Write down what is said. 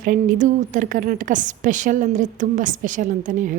Friend, ಇದು ಉತ್ತರ Karnataka special ಅಂದರೆ ತುಂಬ ಸ್ಪೆಷಲ್ ಅಂತಲೇ.